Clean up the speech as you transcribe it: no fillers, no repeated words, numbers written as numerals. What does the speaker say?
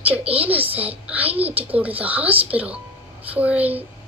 Dr. Anna said I need to go to the hospital for an